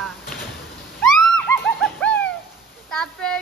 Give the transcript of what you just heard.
Tá.